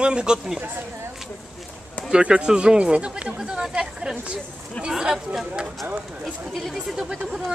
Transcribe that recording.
Имаме готини. Той как се зумва? Дупето като на тях крънч. Изръпта. Изпоти ли ти си дупето като